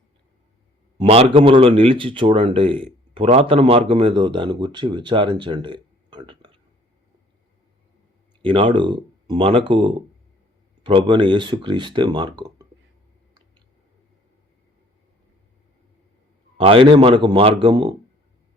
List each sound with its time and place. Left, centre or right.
0.9 s speech: right
8.4 s speech: right
16.6 s speech: right